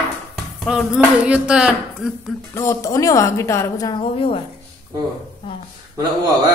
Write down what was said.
और ये तो वो नहीं हुआ गिटार बजाना, वो भी हुआ। हाँ। मतलब वो आवा।